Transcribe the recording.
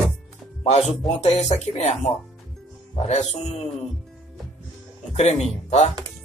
Mas o ponto é esse aqui mesmo, ó. Parece um creminho, tá?